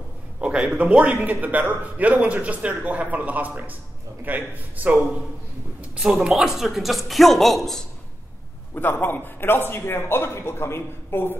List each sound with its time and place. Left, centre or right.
0.4 s speech: centre
5.9 s speech: centre
8.7 s a man's voice: left